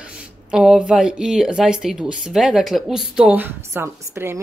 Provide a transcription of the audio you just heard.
Ovaj, i zaista idu u sve, dakle, uz to sam spremila.